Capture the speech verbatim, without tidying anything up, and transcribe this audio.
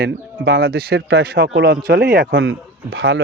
বাংলাদেশের প্রায় সকল অঞ্চলেই এখন ভালো।